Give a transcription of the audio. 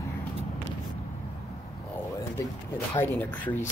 All the way. I think it's hiding a crease.